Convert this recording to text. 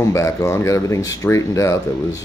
Back on, got everything straightened out that was